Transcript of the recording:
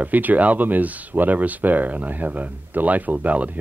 Our feature album is Whatever's Fair, and I have a delightful ballad here.